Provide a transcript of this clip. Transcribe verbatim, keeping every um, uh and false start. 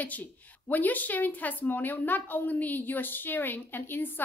When you're sharing testimonial, not only you're sharing an insight.